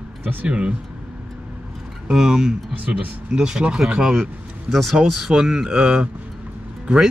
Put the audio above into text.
Das hier, oder? Achso, das flache Kabel. Das Haus von Grey.